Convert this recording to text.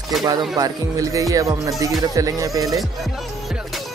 उसके बाद हम पार्किंग मिल गई है, अब हम नदी की तरफ चलेंगे पहले।